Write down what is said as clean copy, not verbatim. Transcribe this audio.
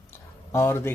और।